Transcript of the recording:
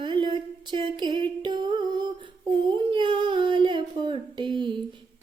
കേട്ടു ഊഞ്ഞാല പൊട്ടി.